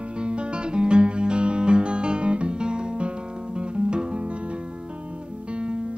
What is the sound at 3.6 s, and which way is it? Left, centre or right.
Music, right.